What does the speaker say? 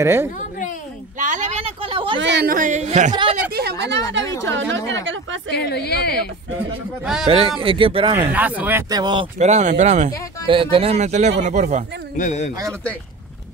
¿Querés? La Ale viene con la bolsa. No, yo por eso les dije, buena hora, bicho. No quiero que los pase. Que lo lleve. Pero es que espérame. Lazo este vos. Espérame, espérame. Teneme el teléfono, porfa. Hágalo usted.